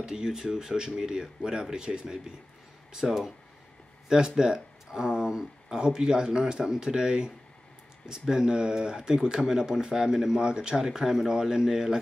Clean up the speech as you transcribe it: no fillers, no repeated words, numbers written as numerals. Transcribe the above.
To YouTube, social media, whatever the case may be. So that's that. I hope you guys learned something today. It's been, I think we're coming up on the 5-minute mark. I try to cram it all in there. Like